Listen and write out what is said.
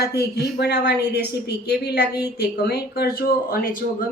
ઘી બનાવવાની રેસીપી કેવી લાગી તે કમેન્ટ કરજો અને જો ગમે.